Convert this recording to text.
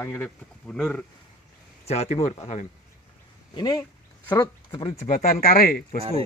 Oleh Gubernur Jawa Timur, Pak Salim. Ini serut seperti jembatan kare, bosku.